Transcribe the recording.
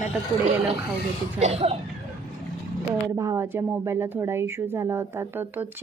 आता पुढे गेल्यावर खाऊ घेते, चला. तर भावाच्या मोबाईलला थोडा इश्यू झाला होता, तर तो.